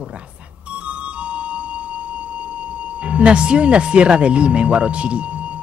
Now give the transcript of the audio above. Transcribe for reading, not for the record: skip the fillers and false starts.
Raza. Nació en la Sierra de Lima, en Huarochirí.